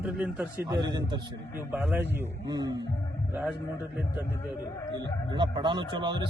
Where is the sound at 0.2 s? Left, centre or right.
Centre.